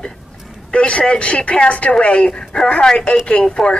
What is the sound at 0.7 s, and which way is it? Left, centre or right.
A woman's voice, left.